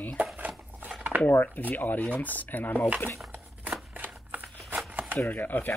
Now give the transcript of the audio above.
Or the audience, and I'm opening. There we go. Okay.